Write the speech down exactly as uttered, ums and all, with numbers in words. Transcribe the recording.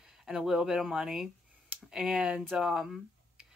and a little bit of money. And um,